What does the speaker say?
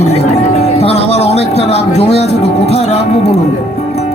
তখন আমার অনেকটা রাগ জমে আছে, তো কোথায় রাখবো বলুন?